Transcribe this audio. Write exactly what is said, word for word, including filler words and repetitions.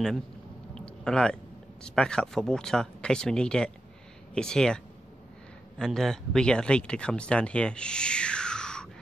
I like it's back up for water in case we need it. It's here, and uh, we get a leak that comes down here.